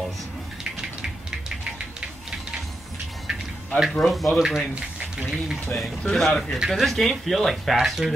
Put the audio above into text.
I broke Mother Brain's screen thing. Get out of here. Does this game feel like faster?